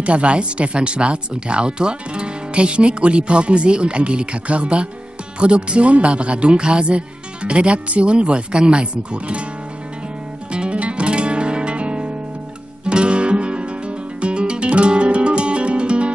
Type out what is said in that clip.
Peter Weiß, Stefan Schwarz und der Autor, Technik Uli Porkensee und Angelika Körber, Produktion Barbara Dunkhase, Redaktion Wolfgang Meisenkoten.